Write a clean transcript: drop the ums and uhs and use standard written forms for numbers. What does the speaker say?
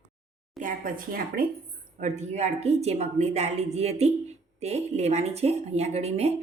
ત્યાર પછી આપણે અડધી વાડકી જે મગની દાળ લીધી હતી તે લેવાની છે. અહીંયા આગળ મેં.